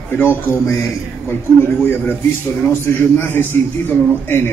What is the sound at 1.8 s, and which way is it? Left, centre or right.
A man's voice, left.